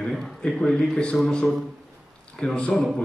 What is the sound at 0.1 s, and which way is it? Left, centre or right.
A man's voice, centre.